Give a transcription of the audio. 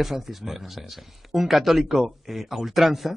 Francis Morgan. Sí. Un católico a ultranza.